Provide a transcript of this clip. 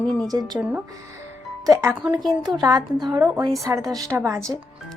নিজের জন্য। তো এখন কিন্তু রাত ধরো ওই 10:30 বাজে।